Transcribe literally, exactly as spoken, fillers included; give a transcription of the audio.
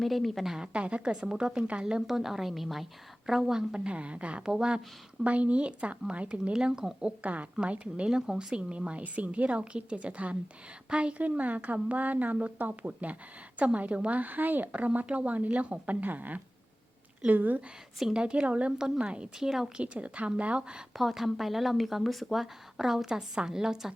ไม่ได้มีปัญหา แต่ถ้าเกิดสมมุติว่าเป็นการเริ่มต้นอะไรใหม่ๆ ระวังปัญหาค่ะ เพราะว่าใบนี้จะหมายถึงในเรื่องของโอกาส หมายถึงในเรื่องของสิ่งใหม่ๆ สิ่งที่เราคิดจะจะทำไพ่ขึ้นมาคำว่าน้ำลดตอผุดเนี่ย จะหมายถึงว่าให้ระมัดระวังในเรื่องของปัญหา หรือสิ่งใดที่เราเริ่มต้นใหม่ที่เราคิดจะทำแล้ว พอทำไปแล้วเรามีความรู้สึกว่าเราจัดสรรเราจัด